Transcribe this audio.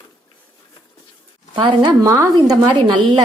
பாருங்க, மாவு இந்த மாதிரி நல்லா